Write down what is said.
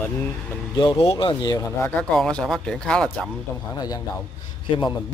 Bệnh, mình vô thuốc rất là nhiều, thành ra các con nó sẽ phát triển khá là chậm trong khoảng thời gian đầu. Khi mà mình.